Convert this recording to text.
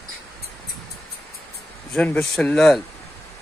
جنب الشلال.